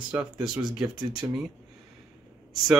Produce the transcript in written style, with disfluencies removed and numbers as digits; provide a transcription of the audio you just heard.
Stuff. This was gifted to me. So.